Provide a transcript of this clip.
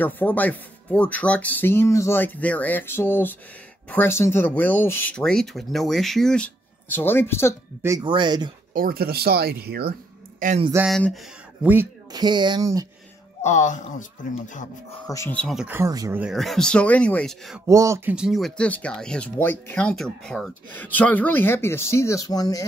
Their 4x4 truck seems like their axles press into the wheels straight with no issues. So let me set BigRed over to the side here, and then we can, I was putting him on top of crushing some other cars over there. So anyways, we'll continue with this guy, his white counterpart. So I was really happy to see this one.